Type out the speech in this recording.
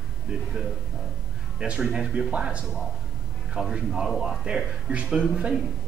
That's the reason it has to be applied so often, because there's not a lot there. You're spoon feeding.